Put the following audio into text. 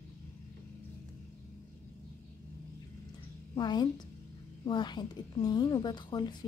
وعد 1 2 وبدخل في.